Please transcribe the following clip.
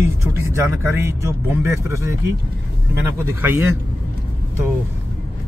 छोटी सी जानकारी जो बॉम्बे एक्सप्रेसवे की मैंने आपको दिखाई है। तो।